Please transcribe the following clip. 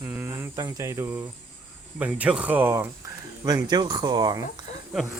ตั้งใจดู เบิ่งเจ้าของ เบิ่งเจ้าของ